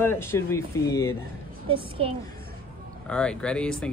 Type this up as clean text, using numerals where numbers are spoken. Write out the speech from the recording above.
What should we feed? The skink. All right, Gretty is thinking.